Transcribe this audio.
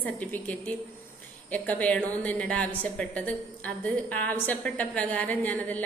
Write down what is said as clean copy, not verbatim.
Certificate ഒക്കെ വേണമെന്ന് എന്നോട് ആവശ്യപ്പെട്ടത്. അത് ആവശ്യപ്പെട്ട പ്രകാരം ഞാനതെല്ലാം.